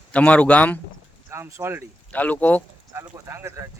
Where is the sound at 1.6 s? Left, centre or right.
Right.